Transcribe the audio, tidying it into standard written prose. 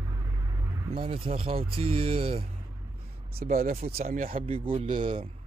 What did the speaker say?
معناتها خاوتي 7900 حب يقول.